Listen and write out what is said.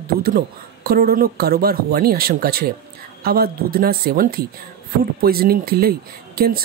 દૂધનો કરોડોનો કારોબાર હોવાની આશંકા છે. આવા દૂધના સેવનથી ફૂડ પોઈઝનિંગથી લઈ કેન્સર.